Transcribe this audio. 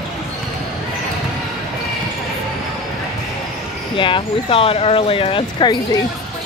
Yeah, we saw it earlier. That's crazy.